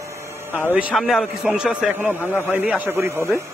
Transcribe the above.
আর ওই সামনে আরো কিছু অংশ আছে, এখনো ভাঙা হয়নি, আশা করি হবে।